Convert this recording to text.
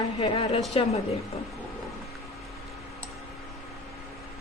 ह्या रश्श्यामध्ये आपण.